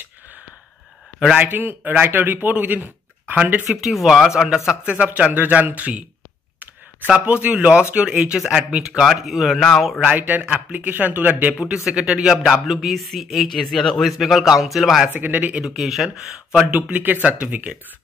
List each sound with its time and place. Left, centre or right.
1.4 s speech: right
2.5 s a sound: right
3.6 s speech: centre
4.8 s speech: centre
7.4 s speech: centre
8.4 s speech: centre
10.1 s speech: right
11.6 s speech: centre
15.1 s speech: right
15.6 s speech: centre
16.9 s speech: right